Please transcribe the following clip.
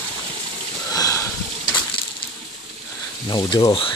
No door.